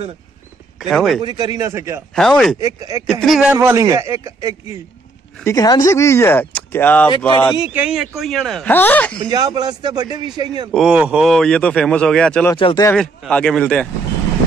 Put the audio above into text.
है ओए। कुछ करी ना सकेआ। है ओए। इक इतनी फैन फॉलोइंग है। इक ही। एक हैंडशेक भी है। क्या बात। कहीं इक होई जाना। हैं? 50 प्लस ते बर्थडे विश आई जाना। ओहो, ये तो फेमस हो गया। चलो चलते हैं फिर, आगे मिलते हैं।